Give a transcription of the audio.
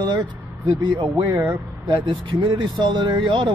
Alert to be aware that this Community Solidarity Ottawa.